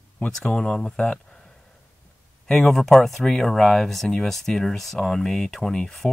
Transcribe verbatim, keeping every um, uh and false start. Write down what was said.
what's going on with that. Hangover Part three arrives in U S theaters on May twenty-fourth.